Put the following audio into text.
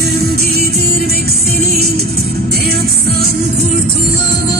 Giydirmek senin, ne yapsam kurtulamam.